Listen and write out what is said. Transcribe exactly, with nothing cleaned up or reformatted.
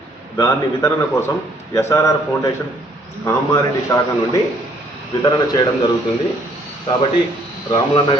దాన్ని వితరణ కోసం ఎస్ఆర్ఆర్ ఫౌండేషన్ కామారెడ్డి శాఖ నుండి వితరణ చేయడం జరుగుతుంది. కాబట్టి రాములన్న.